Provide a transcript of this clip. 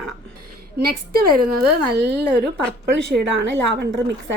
Next വരുന്നത് നല്ലൊരു purple ഷെയ്ഡാണ്, ലാവൻഡർ മിക്സ്.